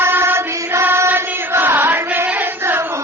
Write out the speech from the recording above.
பிரானி வாழ்வேந்தவும்.